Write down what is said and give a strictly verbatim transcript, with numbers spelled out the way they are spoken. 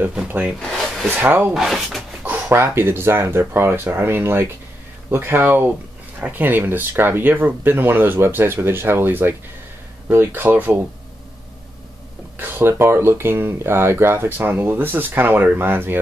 Of complaint is how crappy the design of their products are. I mean, like, look how, I can't even describe it. You ever been to one of those websites where they just have all these like really colorful clip art looking uh, graphics on? Well, this is kind of what it reminds me of.